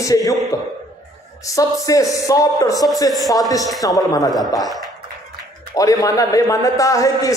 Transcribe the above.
से युक्त सबसे सॉफ्ट और सबसे स्वादिष्ट चावल माना जाता है। और ये मान्यता है कि।